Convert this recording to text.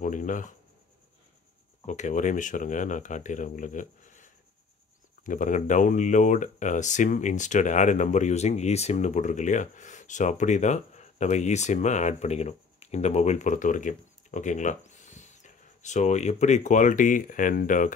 போனீங்கன்னா, ஓகே, ஒரே நிமிஷம் இருங்க, நான் காட்டிடுறேன் உங்களுக்கு. இங்கே பாருங்கள், download SIM instead add number using இ சிம்னு போட்டிருக்கு இல்லையா? ஸோ அப்படி தான் நம்ம இ சிம்மை ஆட் பண்ணிக்கணும் இந்த மொபைல் பொறுத்த வரைக்கும். ஓகேங்களா? ஸோ எப்படி குவாலிட்டி அண்ட்